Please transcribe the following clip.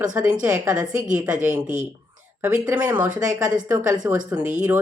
ప్రసాదించే ఏకాదశి గీతా జయంతి. పవిత్రమైన మోక్షద ఏకాదశితో కలిసి వస్తుంది. ఈ రోజు.